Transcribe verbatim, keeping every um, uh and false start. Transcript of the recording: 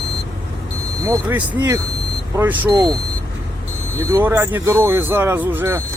Мокрий сніг пройшов. І другорядні дороги зараз уже.